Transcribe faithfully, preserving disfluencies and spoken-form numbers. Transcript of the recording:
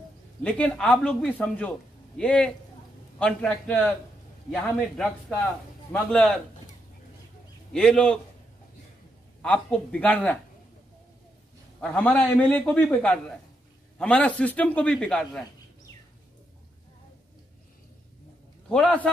लेकिन आप लोग भी समझो, ये कॉन्ट्रैक्टर, यहाँ में ड्रग्स का स्मगलर, ये लोग आपको बिगाड़ रहा है और हमारा एमएलए को भी बिगाड़ रहा है, हमारा सिस्टम को भी बिगाड़ रहा है। थोड़ा सा।